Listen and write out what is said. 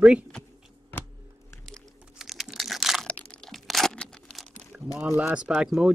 Come on, last pack mojo.